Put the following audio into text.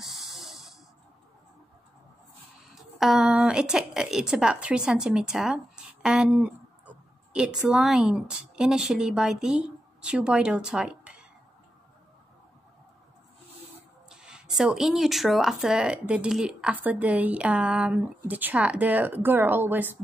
It's about 3 centimeter, and it's lined initially by the cuboidal type. So in utero, after the girl was